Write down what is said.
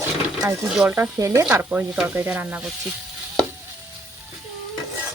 আর কি জলটা ফেলে তারপরে যে তরকারিটা রান্না করছি।